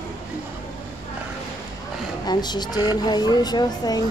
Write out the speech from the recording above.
And she's doing her usual thing.